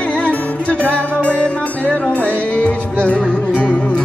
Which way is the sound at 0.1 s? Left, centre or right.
Left.